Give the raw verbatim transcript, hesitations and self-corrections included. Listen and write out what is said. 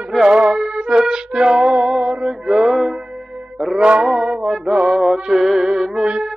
Vrea să-ți șteargă rana celui.